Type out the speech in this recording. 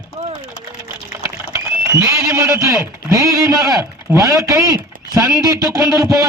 நீதிமன்றத்தில் தைரியமாக வழக்கை சந்தித்துக் கொண்டிருப்பவர்.